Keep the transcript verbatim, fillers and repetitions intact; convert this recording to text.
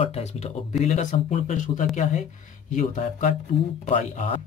अट्ठाईस मीटर। और बेलन का संपूर्ण पृष्ठ होता क्या है, ये होता है आपका to pi are.